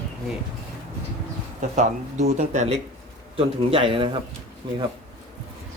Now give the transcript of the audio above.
นี่ จะสอนดูตั้งแต่เล็กจนถึงใหญ่เลยนะครับ นี่ครับ